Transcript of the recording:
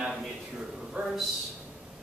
Navigate through it reverse.